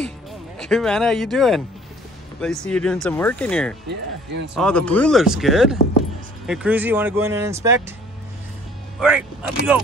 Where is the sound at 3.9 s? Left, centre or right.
Right.